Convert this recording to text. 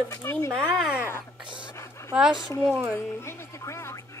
VMAX. Last one.